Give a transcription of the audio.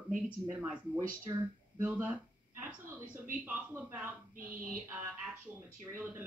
Maybe to minimize moisture buildup? Absolutely. So be thoughtful about the actual material that the